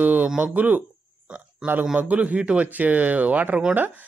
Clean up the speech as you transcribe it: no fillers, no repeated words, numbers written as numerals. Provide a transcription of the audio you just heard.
4 మగ్గులు heat వచ్చే water కూడా.